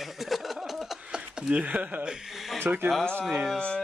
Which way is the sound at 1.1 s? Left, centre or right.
Centre.